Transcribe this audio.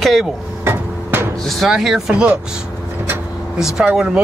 Cable. It's not here for looks. This is probably one of the